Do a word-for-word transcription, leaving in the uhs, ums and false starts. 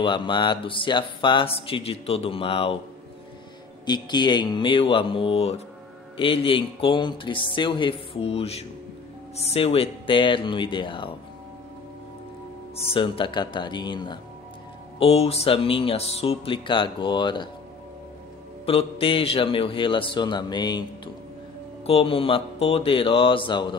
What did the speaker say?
Amado se afaste de todo mal e que em meu amor ele encontre seu refúgio, seu eterno ideal. Santa Catarina, ouça minha súplica agora. Proteja meu relacionamento como uma poderosa aurora.